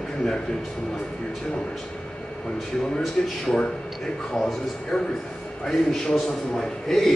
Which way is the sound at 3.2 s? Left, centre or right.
Centre.